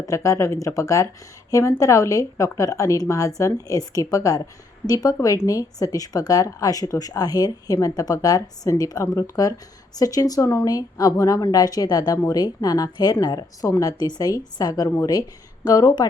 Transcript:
पत्रकार Ravindra Pagar, Hemant Rawale, doctor Anil Mahajan, S. K. Pagar, Deepak Vedhane, Satish Pagar, Ashutosh Aher, Hemant Pagar, Sandeep Amrutkar, Sachin Sonawane, Abhona मंडळाचे दादा मोरे, नाना खैरनार, सोमनाथ देसाई, सागर मोरे, गौरव पाटील.